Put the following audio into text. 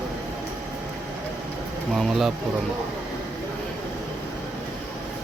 Mamallapuram.